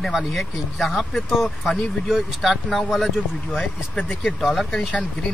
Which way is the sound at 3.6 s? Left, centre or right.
Left.